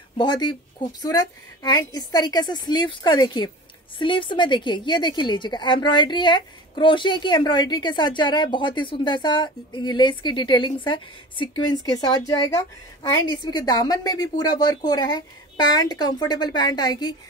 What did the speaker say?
बहुत ही खूबसूरत। एंड इस तरीके से स्लीव्स का देखिए, स्लीव्स में देखिए, ये देखिए लीजिएगा, एम्ब्रॉयडरी है, क्रोशिया की एम्ब्रॉयडरी के साथ जा रहा है। बहुत ही सुंदर सा ये लेस की डिटेलिंग्स है, सीक्वेंस के साथ जाएगा। एंड इसमें के दामन में भी पूरा वर्क हो रहा है। Pant comfortable pant आएगी।